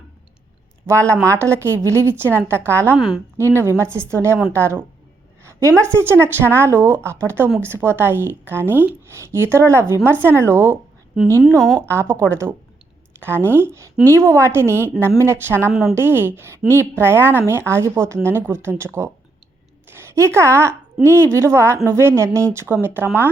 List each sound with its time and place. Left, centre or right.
0.9 s a woman's voice: right
5.4 s a sound: right
5.8 s a woman's voice: right
11.9 s a woman's voice: right
15.7 s a woman's voice: centre
16.0 s a woman's voice: right
20.0 s a woman's voice: right